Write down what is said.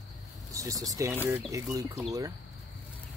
It's just a standard Igloo cooler.